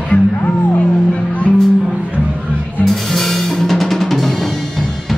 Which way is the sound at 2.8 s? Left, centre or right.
Centre.